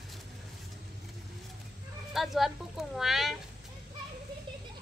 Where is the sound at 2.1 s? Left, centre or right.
Centre.